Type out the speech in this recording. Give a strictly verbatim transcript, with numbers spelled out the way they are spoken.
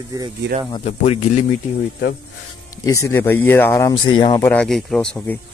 धीरे गिरा, मतलब पूरी गिल्ली मिट्टी हुई तब, इसलिए भाई ये आराम से यहाँ पर आगे क्रॉस हो गई।